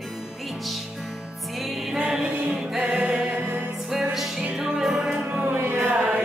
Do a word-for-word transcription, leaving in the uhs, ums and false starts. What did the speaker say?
Ridici, ține minte, sfârșitul nu e.